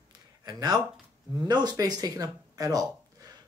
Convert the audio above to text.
And now, no space taken up at all.